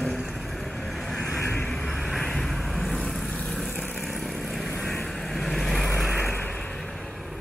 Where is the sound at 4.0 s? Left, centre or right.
Centre.